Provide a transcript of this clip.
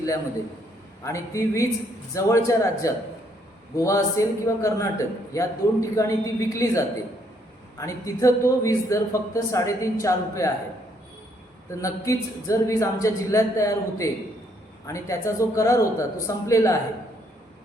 जिल्ह्यामध्ये आणि ती वीज जवळच्या राज्यात, गोवा असेल किंवा कर्नाटक, या दोन ठिकाणी ती विकली जाते आणि तिथं तो वीज दर फक्त 3.5-4 रुपये आहे. तर नक्कीच जर वीज आमच्या जिल्ह्यात तयार होते आणि त्याचा जो करार होता तो संपलेला आहे.